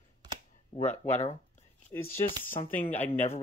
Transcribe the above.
It's just something I never